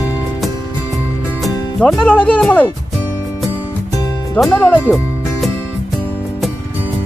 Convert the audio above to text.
झन्डै लडाइदियो नि मलाई, झन्डै लडाइदियो।